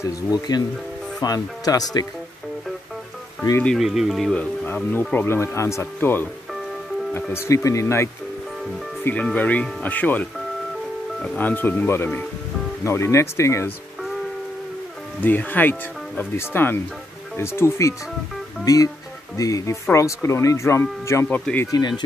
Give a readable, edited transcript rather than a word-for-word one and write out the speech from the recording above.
It is working fantastic. Really, really, really well. I have no problem with ants at all. I could sleep in the night feeling very assured that ants wouldn't bother me. Now the next thing is the height of the stand is 2 feet. The frogs could only jump up to 18 inches.